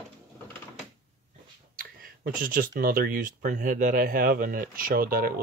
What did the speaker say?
Which is just another used printhead that I have, and it showed that it